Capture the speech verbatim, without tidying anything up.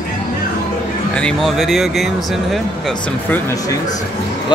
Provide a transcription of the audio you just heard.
Any more video games in here? Got some fruit machines.